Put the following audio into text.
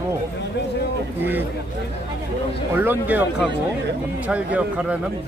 이 언론개혁하고 검찰개혁하라는.